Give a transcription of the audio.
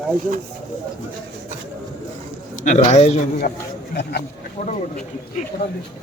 Rajesh.